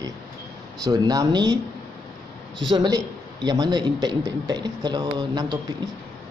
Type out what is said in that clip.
So 6 ni susun balik yang mana impact, impact, impact dia kalau 6 topik ni.